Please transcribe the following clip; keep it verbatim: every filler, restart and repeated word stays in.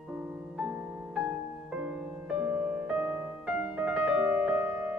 (no speech)